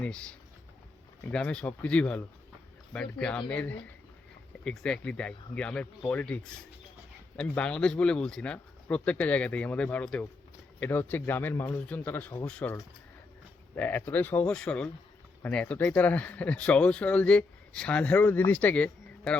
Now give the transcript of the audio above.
জিনিস, গ্রামে সব কিছুই ভালো, বাট গ্রামের এক্স্যাক্টলি তাই, গ্রামের পলিটিক্স, আমি বাংলাদেশ বলে বলছি না, প্রত্যেকটা জায়গাতেই, আমাদের ভারতেও এটা হচ্ছে, গ্রামের মানুষজন তারা সহজ সরল, এতটাই সহজ সরল, মানে এতটাই তারা সহজ সরল যে সাধারণ জিনিসটাকে তারা।